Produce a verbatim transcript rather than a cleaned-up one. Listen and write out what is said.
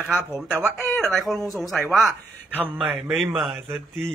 นะครับผมแต่ว่าเอ๊ะหลายคนคงสงสัยว่าทำไมไม่มาสักที